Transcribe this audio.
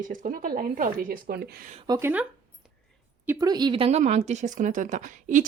చేసేసుకొని ఒక line draw చేసేసుకోండి. ఓకేనా? ఇప్పుడు ఈ విధంగా మార్క్ చేసేసుకున్న తర్వాత ఈ